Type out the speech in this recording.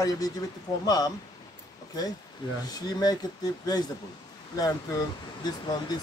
We give it for mom, okay? Yeah. She make it the vegetable, lentil, this one, this.